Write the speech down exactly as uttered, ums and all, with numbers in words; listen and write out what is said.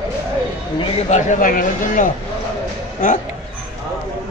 এগুলো কি বাসা বানানোর জন্য? হ্যাঁ।